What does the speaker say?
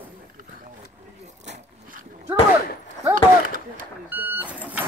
Shooter ready. Stand by.